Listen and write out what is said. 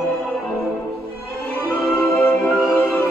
(no speech)